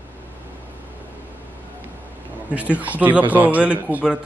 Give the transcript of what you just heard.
Viš ti kako to zapravo veliku, brate.